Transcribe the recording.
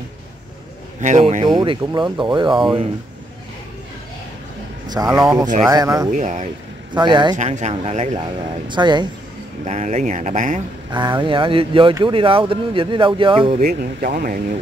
Hai cô chú thì cũng lớn tuổi rồi. Ừ. Sợ lo không sợ nó. Rồi. Sao vậy? Sáng sau người ta lấy lại rồi. Sao vậy? Người ta lấy nhà người ta bán. À, nhà giờ chú đi đâu? Tính đi đâu chưa? Chưa biết nữa, chó mèo nhiều.